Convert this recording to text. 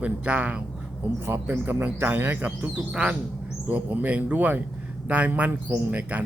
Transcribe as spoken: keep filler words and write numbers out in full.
เป็นเจ้า ผมขอเป็นกำลังใจให้กับทุกๆท่าน ตัวผมเองด้วยได้มั่นคงในการ